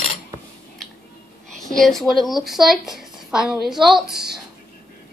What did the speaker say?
Here's what it looks like, the final results.